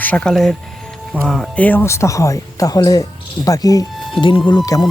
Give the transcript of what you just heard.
বর্ষাকালের এই অবস্থা হয়, তাহলে বাকি দিনগুলো কেমন?